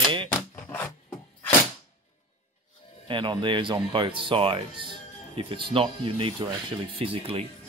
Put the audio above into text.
There and on there is on both sides. If it's not, you need to actually physically